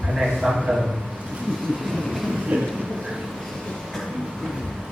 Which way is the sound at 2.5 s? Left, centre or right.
Right.